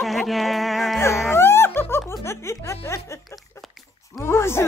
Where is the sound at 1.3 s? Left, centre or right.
Left.